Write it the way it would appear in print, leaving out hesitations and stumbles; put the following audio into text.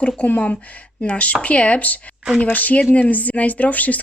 Kurkumą nasz pieprz, ponieważ jednym z najzdrowszych